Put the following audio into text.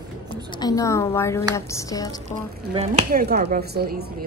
I know, why do we have to stay at school? Man, my hair got rough so easily.